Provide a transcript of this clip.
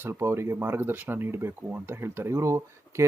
ಸ್ವಲ್ಪ ಅವರಿಗೆ ಮಾರ್ಗದರ್ಶನ ನೀಡಬೇಕು ಅಂತ ಹೇಳ್ತಾರೆ. ಇವರು ಕೆ.